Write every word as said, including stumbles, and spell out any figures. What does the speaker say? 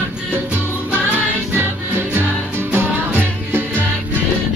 Tu vais navegar? Qual é que acreditas?